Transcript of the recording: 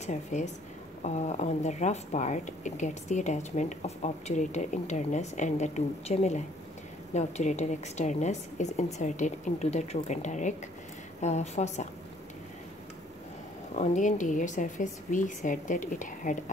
Surface, on the rough part, it gets the attachment of obturator internus and the two gemelli. The obturator externus is inserted into the trochanteric fossa. On the anterior surface, we said that it had